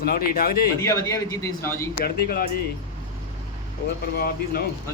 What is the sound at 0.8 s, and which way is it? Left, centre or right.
Speech, centre.